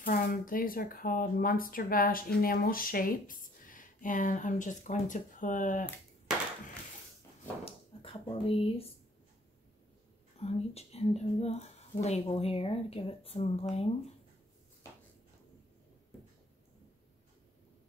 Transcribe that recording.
These are called Monster Bash Enamel Shapes. And I'm just going to put a couple of these on each end of the label here to give it some bling.